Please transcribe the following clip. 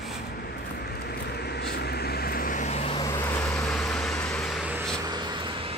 (no speech)